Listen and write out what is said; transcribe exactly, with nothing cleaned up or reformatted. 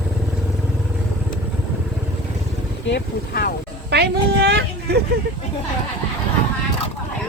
เก็บผู้เฒ่า ไปเมือ